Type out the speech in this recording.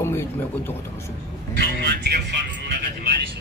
Mun ye jumɛn ko dɔgɔtɔrɔso. Anw m'an tigɛ fa ninnu na ka tɛmɛ hali.